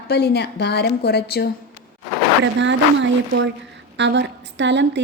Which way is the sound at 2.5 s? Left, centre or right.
Right.